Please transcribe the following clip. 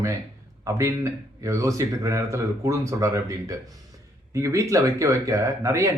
அப்படின்னு யோசிச்சுட்டு இருக்கிற நேரத்தில் இது கூடுன்னு சொல்கிறாரு அப்படின்ட்டு. நீங்கள் வீட்டில் வைக்க வைக்க நிறைய.